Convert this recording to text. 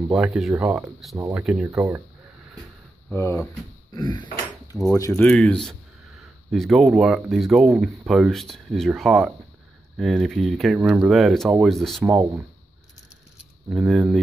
Black is your hot. It's not like in your car. Well, what you do is these gold posts is your hot, and if you can't remember that, it's always the small one. And then